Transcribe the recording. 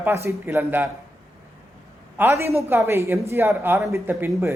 Deposit இழந்தார். அதிமுகவை எம்ஜிஆர் ஆரம்பித்த பின்பு.